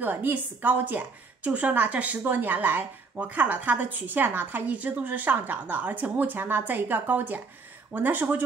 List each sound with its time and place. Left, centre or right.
0.0 s a woman's voice: right